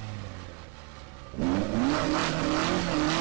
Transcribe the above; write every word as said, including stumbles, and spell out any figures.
(no speech)